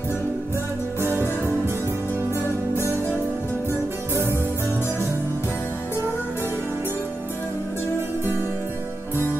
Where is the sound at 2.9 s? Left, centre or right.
Left.